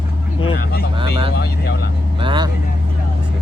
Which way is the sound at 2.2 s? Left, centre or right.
Centre.